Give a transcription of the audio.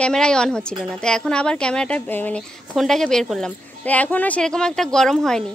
ক্যামেরাই on হচ্ছিল না। তো এখন আবার ক্যামেরাটা মানে ফোনটাকে বের করলাম, তো এখনও সেরকম একটা গরম হয়নি।